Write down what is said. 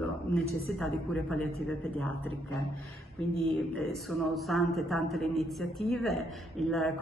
Necessità di cure palliative pediatriche. Quindi sono tante tante le iniziative. Il